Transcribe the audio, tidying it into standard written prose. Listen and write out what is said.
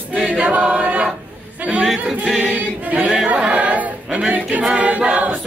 Vara. En liten tid vi leva här med mycket möda och.